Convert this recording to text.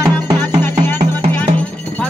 రాజకళ్యాణ్ సమర్పయామి.